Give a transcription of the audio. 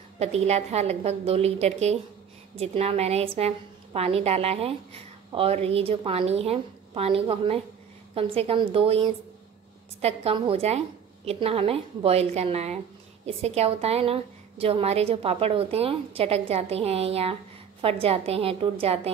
पतीला था लगभग 2 लीटर के जितना मैंने इसमें पानी डाला है। और ये जो पानी है, पानी को हमें कम से कम 2 इंच तक कम हो जाए इतना हमें बॉईल करना है। इससे क्या होता है ना, जो हमारे जो पापड़ होते हैं चटक जाते हैं या फट जाते हैं, टूट जाते हैं।